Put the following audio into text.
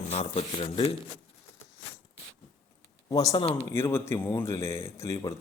42 வசனம் 23இலே தெளிவுபடுத்த.